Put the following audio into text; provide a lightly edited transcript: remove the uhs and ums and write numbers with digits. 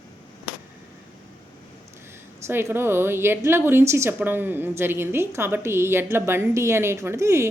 So ఇక్కడ ఎడ్ల గురించి చెప్పడం జరిగింది కాబట్టి ఎడ్ల బండి అనేటువంటిది.